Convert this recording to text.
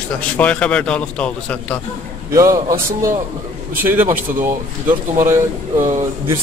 Şifahi xəbərdarlıq da aldı hətta. Ya aslında şeyde başladı o 4 numaraya.